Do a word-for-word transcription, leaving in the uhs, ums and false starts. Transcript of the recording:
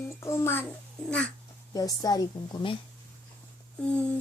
궁금하나. 몇 살이 궁금해? 음.